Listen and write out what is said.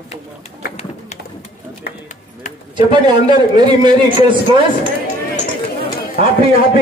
చెప్పండి అందరు, merry merry Christmas, happy happy.